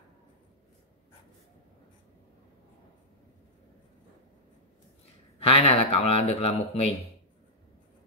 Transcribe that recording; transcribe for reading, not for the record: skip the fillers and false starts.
Hai này là cộng là được là 1000.